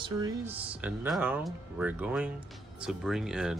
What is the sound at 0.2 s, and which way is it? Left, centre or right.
Speech, centre.